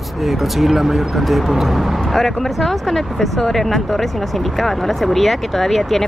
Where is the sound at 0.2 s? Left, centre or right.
Centre.